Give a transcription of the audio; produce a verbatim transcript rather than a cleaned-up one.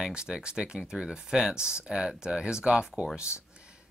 Stick sticking through the fence at uh, his golf course.